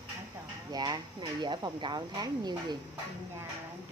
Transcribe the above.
Ở trọ. Dạ, này giờ ở phòng trọ một tháng nhiêu gì? Tiền nhà là.